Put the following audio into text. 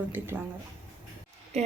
ஊற்றிக்கலாங்க. Okay.